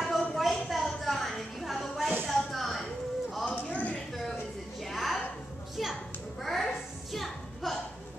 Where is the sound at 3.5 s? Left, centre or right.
Left.